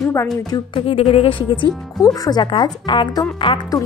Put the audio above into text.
আমি ইউটিউব থেকেই দেখে দেখে শিখেছি। খুব সোজা কাজ, একদম এক তুড়ি।